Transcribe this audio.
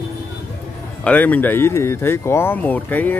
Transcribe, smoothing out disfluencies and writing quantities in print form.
Ở đây mình để ý thì thấy có một cái.